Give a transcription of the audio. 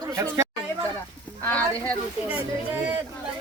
আরে হ্যাঁ।